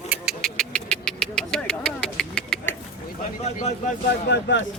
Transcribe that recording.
बस बस बस बस बस बस.